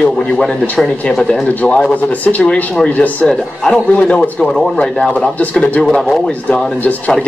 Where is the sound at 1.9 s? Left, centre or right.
Left.